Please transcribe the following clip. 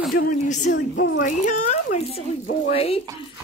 Doing, you silly boy, huh? My silly boy.